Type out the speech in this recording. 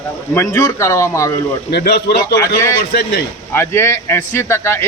મંજૂર કરવામાં આવેલું હતું. ને 10 વર્ષ તો વધારો પડશે જ નહીં. આજે 80%.